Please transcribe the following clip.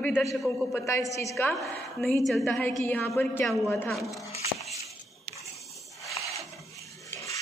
भी दर्शकों को पता इस चीज़ का नहीं चलता है कि यहाँ पर क्या हुआ था।